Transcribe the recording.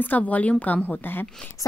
इसका वॉल्यूम कम होता है।